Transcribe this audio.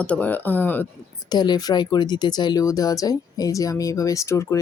অথবা তেলে ফ্রাই করে দিতে চাইলেও দেওয়া যায়। এই যে আমি এভাবে স্টোর করে।